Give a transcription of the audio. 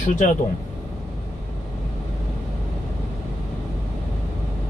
추자동.